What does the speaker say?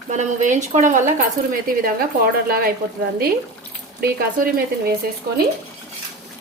మనం వేయించుకోవడం వల్ల కసూరి మేతి విధంగా పౌడర్ లాగా అయిపోతుందండి. ఇప్పుడు ఈ కసూరి మేతిని వేసేసుకొని.